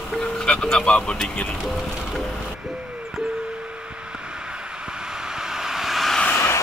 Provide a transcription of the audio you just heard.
Nggak kena apa-apa, dingin.